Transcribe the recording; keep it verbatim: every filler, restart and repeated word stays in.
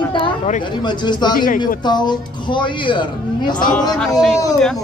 Sorry. Dari Majelis Taklim Miftahul Khair. Assalamualaikum.